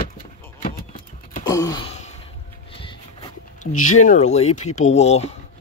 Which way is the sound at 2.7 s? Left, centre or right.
Centre.